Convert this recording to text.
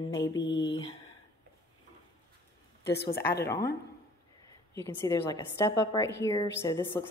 Maybe this was added on. You can see there's like a step up right here. So this looks